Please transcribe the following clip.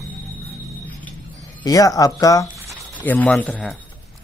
यह आपका ये मंत्र है।